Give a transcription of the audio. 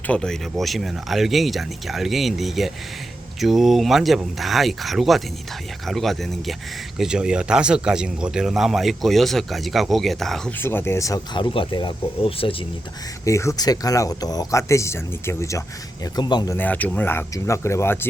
토도 이래 보시면 알갱이잖아요. 이렇게 알갱이인데 이게 쭉 만져보면 다 이 가루가 됩니다. 예, 가루가 되는 게 그죠? 예, 다섯 가지는 그대로 남아 있고 여섯 가지가 거기에 다 흡수가 돼서 가루가 돼 갖고 없어집니다. 그 흙 색깔하고 똑같아지지 않니까, 그죠? 예, 금방도 내가 주물락 주물락 그래 봤지.